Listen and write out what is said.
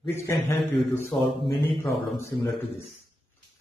which can help you to solve many problems similar to this.